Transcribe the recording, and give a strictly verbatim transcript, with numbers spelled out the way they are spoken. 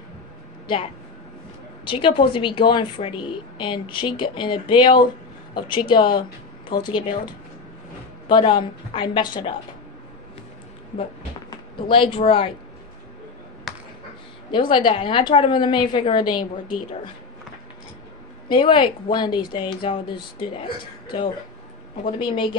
That Chica supposed to be going Freddy, and Chica and the build of Chica supposed to get built, but um, I messed it up. But the legs were like, it was like that, and I tried them in the main figure, it didn't work either. Maybe like one of these days I'll just do that. So I'm gonna be making.